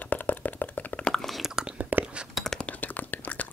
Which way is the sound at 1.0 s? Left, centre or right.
Centre.